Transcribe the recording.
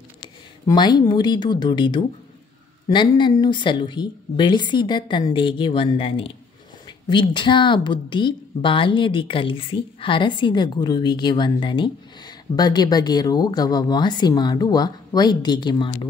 ಮೈ ಮುರಿದು ದುಡಿದು ನನ್ನನ್ನು ಸಲುಹಿ ಬೆಳೆಸಿದ ತಂದೆಗೆ ವಂದನೆ. ವಿದ್ಯಾಬುದ್ಧಿ ಬಾಲ್ಯದಿ ಕಲಿಸಿ ಹರಸಿದ ಗುರುವಿಗೆ ವಂದನೆ. ಬಗೆ ಬಗೆ ರೋಗವ ವಾಸಿ ಮಾಡುವ ವೈದ್ಯಗೆ ಮಾಡುವ.